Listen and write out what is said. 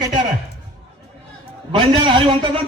ಕಟ್ಟ್ಯಾರ. ಗೊಂಜಾಳ ಹರಿಯುವಂಥದ್ದು.